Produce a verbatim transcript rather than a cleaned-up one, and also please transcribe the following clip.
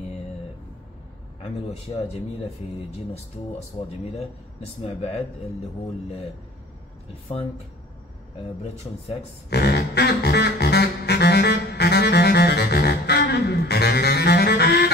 عملوا أشياء جميلة في Genos اثنين، أصوات جميلة. نسمع بعد اللي هو ال- ال funk آه، baritone sax.